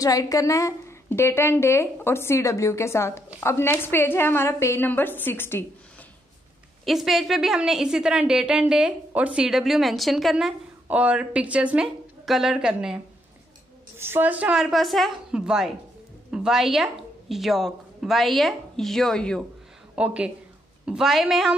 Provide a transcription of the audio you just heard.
Right करना है date and day और CW के साथ। अब नेक्स्ट पेज है हमारा पेज नंबर 60। इस पेज पे भी हमने इसी तरह date and day और CW mention करना है और पिक्चर्स में कलर करने हैं। फर्स्ट हमारे पास है वाई, वाई है यॉक, वाई है यो यो। ओके, वाई में हम